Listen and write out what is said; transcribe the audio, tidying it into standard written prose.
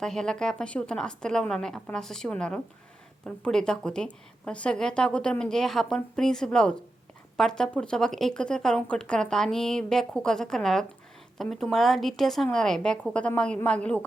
तर ह्याला काय आपण शिवताना अस्तर लावणार नाही, आपण असं शिवणार आहोत, पण पुढे दाखवते. पण सगळ्यात अगोदर म्हणजे हा पण प्रिन्स ब्लाऊज पाठचा पुढचा भाग एकत्र करून कट करत आणि बॅक हुकाचा करणार आहोत. तर मी तुम्हाला डिटेल सांगणार आहे बॅक हुकाचा मागील हुक.